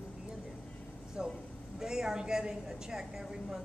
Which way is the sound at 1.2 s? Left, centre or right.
Centre.